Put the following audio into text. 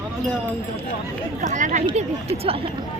গালাগালি দেবে একটু চল।